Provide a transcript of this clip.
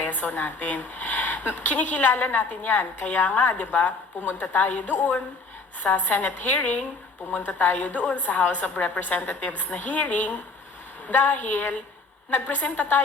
Natin. Kinikilala natin yan. Kaya nga, di ba, pumunta tayo doon sa Senate hearing, pumunta tayo doon sa House of Representatives na hearing dahil nagpresenta tayo.